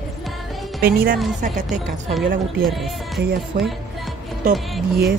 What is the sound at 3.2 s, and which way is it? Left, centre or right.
Speech, right.